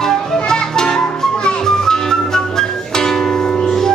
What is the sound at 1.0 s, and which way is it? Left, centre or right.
Music, left.